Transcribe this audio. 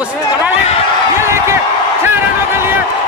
ये लेके 6 रनों के लिए।